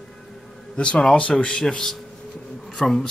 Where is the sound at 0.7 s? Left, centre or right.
Centre.